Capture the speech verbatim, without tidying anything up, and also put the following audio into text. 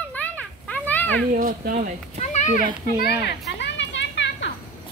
Ali, outro, ó, velho. Piratinho lá. Banana.